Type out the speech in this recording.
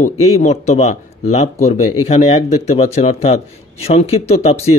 এই মর্তবা লাভ করবে। এখানে এক দেখতে পাচ্ছেন, অর্থাৎ সংক্ষিপ্ত তাফসীর।